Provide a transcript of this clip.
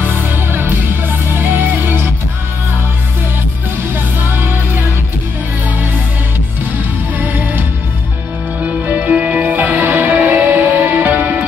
Una piccola felicità, quella stupida voglia di vivere sempre.